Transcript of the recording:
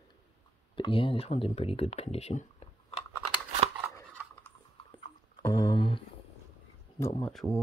But yeah, this one's in pretty good condition. Not much.